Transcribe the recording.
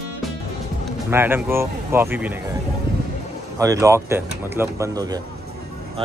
Madam को coffee पीने का है। अरे लॉक्ड है, मतलब बंद हो गया।